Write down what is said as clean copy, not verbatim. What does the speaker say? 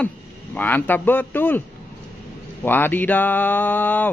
Mantap betul. Wadidaw.